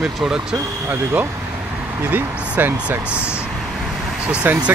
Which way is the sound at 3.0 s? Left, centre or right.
Centre.